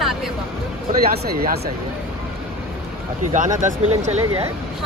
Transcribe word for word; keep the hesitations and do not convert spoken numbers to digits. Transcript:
थोड़ा यहाँ से आइए, यहाँ से आइए। बाकी गाना दस मिलियन चले गया है।